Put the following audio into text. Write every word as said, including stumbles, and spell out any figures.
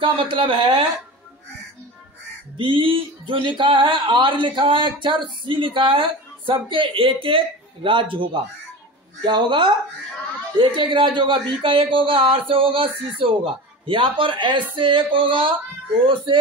का मतलब है बी जो लिखा है, आर लिखा है अक्षर, सी लिखा है, सबके एक एक राज्य होगा। क्या होगा? एक एक राज्य होगा। बी का एक होगा, आर से होगा, सी से होगा। यहाँ पर एस से एक होगा, ओ से।